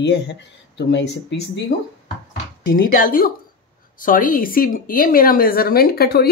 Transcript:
ये है तो मैं इसे पीस दी हूँ, चीनी डाल दी हूँ। सॉरी, इसी ये मेरा मेजरमेंट कटोरी।